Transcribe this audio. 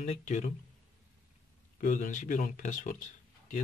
Connect diyorum. Gördüğünüz gibi wrong password diye.